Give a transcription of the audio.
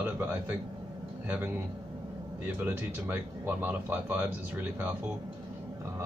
It, but I think having the ability to make 1 mana 5/5s is really powerful.